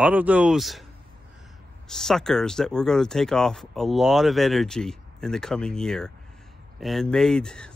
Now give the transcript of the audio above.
A lot of those suckers that were going to take off a lot of energy in the coming year and made